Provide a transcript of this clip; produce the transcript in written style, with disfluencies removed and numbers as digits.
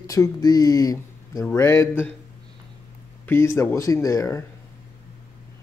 Took the red piece that was in there.